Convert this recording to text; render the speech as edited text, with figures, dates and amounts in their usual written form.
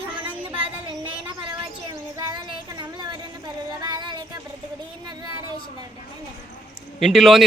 ఇహమునందు బాధలు ఎన్నైనా పరవచ్చు, యముని బాధ లేక నములవరుని పరుల బాధ లేక బ్రతుకుడి నరులార విషులాడమే. ఇంటిలోని.